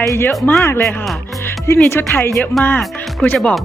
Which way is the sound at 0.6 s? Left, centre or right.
Left.